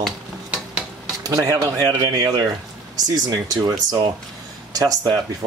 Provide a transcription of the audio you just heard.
And I haven't added any other seasoning to it, so test that before.